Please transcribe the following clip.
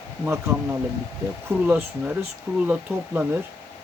Makamlarla birlikte kurula sunarız. Kurula toplanır.